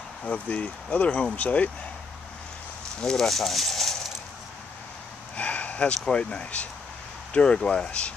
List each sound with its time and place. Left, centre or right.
0.2 s speech: left
3.0 s speech: centre
3.3 s speech: centre
5.3 s speech: left